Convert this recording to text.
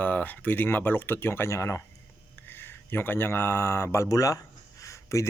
Pwedeng mabaluktot yung kanyang ano, yung kanyang valvula. Pwede.